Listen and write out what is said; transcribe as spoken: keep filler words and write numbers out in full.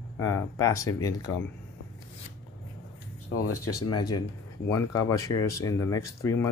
Uh, passive income. So let's just imagine one Kava shares in the next three months.